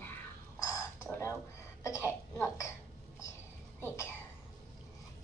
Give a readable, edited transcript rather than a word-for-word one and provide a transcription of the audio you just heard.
Don't know. Okay, look. Like.